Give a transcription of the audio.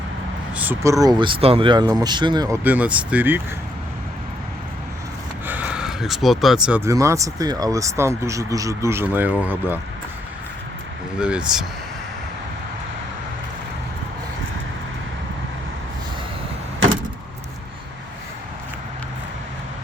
Суперовий стан реально машини, 11 рік. Експлуатація 12, але стан дуже-дуже-дуже на його года. Дивіться.